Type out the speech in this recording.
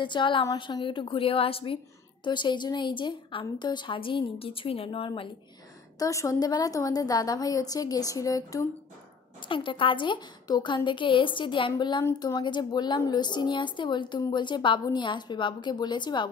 চল আমার সঙ্গে একটু ঘুরেও আসবি। তো সেই জন্য এই যে আমি তো সাজিয়ে কিছুই না, নর্মালি। তো সন্ধেবেলা তোমাদের দাদাভাই হচ্ছে গেছিলো একটু একটা কাজে, তো ওখান থেকে এসছে, দিয়ে আমি বললাম তোমাকে যে বললাম লস্যি নিয়ে আসতে, তুমি বলছে বাবু নিয়ে আসবে, বাবুকে বলেছি বাবু।